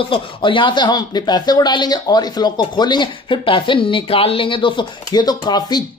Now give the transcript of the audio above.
दोस्तों। और यहाँ से हम अपने पैसे को डालेंगे और इस लॉक को खोलेंगे, फिर पैसे निकाल लेंगे दोस्तों। ये तो काफी